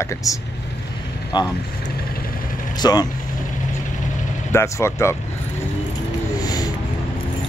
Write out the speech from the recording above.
Seconds. So that's fucked up.